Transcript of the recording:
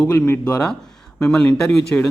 Google meet ద్వారా మిమ్మల్ని interview చేయడం.